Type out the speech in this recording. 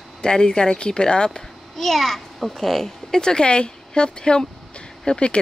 Daddy's got to keep it up. Yeah. Okay. It's okay. He'll pick it.